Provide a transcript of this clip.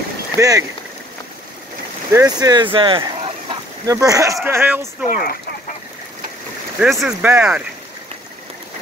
Big. This is a Nebraska hailstorm. This is bad.